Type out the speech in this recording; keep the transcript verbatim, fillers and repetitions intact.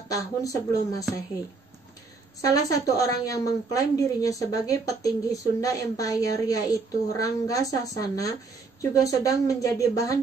Tahun sebelum Masehi. Salah satu orang yang mengklaim dirinya sebagai petinggi Sunda Empire, yaitu Ranggasasana, juga sedang menjadi bahan.